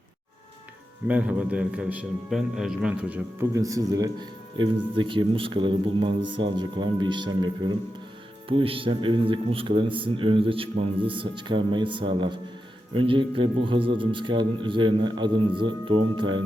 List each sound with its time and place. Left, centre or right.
1.0 s a man's voice: centre